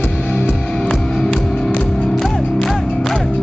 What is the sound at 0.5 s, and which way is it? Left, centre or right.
Music, centre.